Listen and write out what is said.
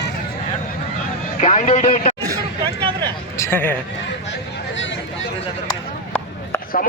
Candidate.